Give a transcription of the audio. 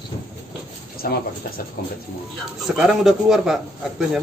Sama Pak, kita satu kompleks semua. Sekarang udah keluar Pak aktenya.